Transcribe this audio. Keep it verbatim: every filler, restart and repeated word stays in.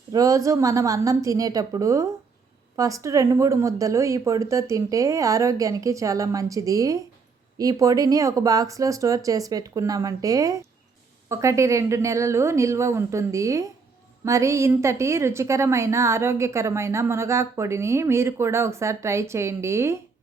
రోజు మనం అన్నం తినేటప్పుడు ఫస్ట్ రెండు మూడు ముద్దలు ఈ పొడితో తింటే ఆరోగ్యానికి చాలా మంచిది. ఈ పొడిని ఒక బాక్స్లో స్టోర్ చేసి పెట్టుకున్నామంటే ఒకటి రెండు నెలలు నిల్వ ఉంటుంది. మరి ఇంతటి రుచికరమైన ఆరోగ్యకరమైన మునగాకు పొడిని మీరు కూడా ఒకసారి ట్రై చేయండి.